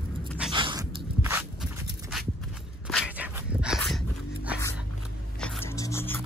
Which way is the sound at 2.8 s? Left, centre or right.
Centre.